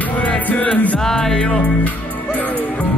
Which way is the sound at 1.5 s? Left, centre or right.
Left.